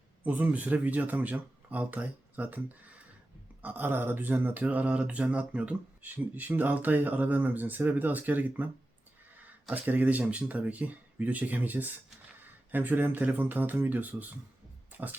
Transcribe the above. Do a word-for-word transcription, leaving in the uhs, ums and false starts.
Uzun bir süre video atamayacağım. altı ay. Zaten ara ara düzenli atıyor. Ara ara düzenli atmıyordum. Şimdi, şimdi altı ay ara vermemizin sebebi de askere gitmem. Askere gideceğim için tabii ki video çekemeyeceğiz. Hem şöyle hem telefon tanıtım videosu olsun.